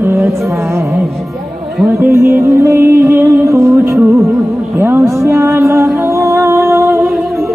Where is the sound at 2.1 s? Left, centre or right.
Right.